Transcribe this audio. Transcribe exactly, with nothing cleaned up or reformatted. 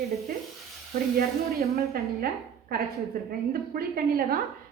எடுத்து ஒரு இரநூறு எம்எல் தண்ணியில் கரைச்சி வச்சுருக்கேன். இந்த புளி தண்ணியில் தான்.